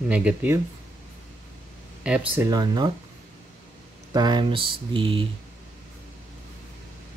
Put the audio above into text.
Negative epsilon naught times the